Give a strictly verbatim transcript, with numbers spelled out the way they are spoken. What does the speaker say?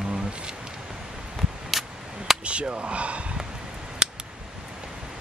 よいしょ。